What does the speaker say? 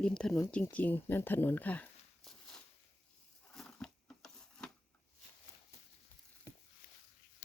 ริมถนนจริงๆ นั่นถนนค่ะ